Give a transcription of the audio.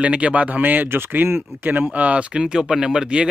लेने के बाद हमें जो स्क्रीन के ऊपर नंबर दिए गए।